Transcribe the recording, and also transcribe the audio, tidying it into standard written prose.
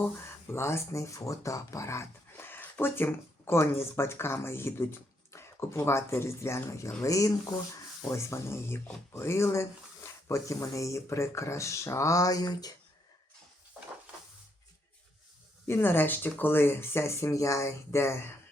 Власний фотоапарат. Потім Конні з батьками їдуть купувати різдвяну ялинку. Ось вони її купили. Потім вони її прикрашають. І нарешті, коли вся сім'я йде